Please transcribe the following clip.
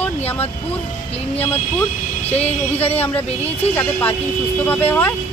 Niamatpur, clean Niamatpur, সেই অভিযানে আমরা বেরিয়েছি যাতে পার্কিং সুস্থভাবে হয়।